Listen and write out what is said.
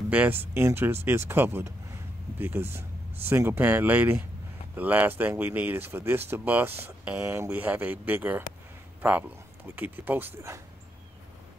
Best interest is covered, because single parent lady, the last thing we need is for this to bust and we have a bigger problem. We keep you posted.